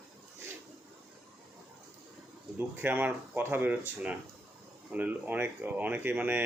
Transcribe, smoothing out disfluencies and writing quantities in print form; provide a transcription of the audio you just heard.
দুঃখে আমার কথা বেরোচ্ছে না, মানে অনেকেই মানে।